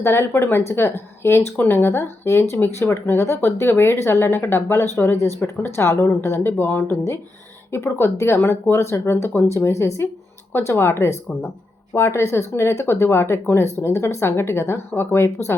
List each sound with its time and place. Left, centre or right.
0.0 s speech: left